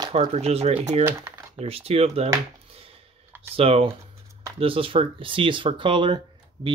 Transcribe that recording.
Cartridges right here. There's two of them. So this is for C is for color, B